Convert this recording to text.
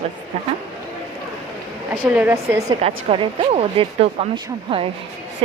অবস্থা। আসলে ওরা সেলসে কাজ করে তো, ওদের তো কমিশন হয়।